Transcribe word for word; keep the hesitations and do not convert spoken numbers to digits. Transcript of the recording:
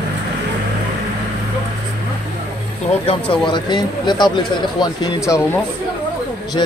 ال haut de gamme تا هو راه كاين. Les tablettes الاخوان كاينين تا هما.